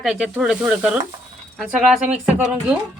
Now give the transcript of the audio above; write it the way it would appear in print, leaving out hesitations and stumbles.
टाकायचे थोडे थोडे करून आणि सगळं असं मिक्स करून घेऊ.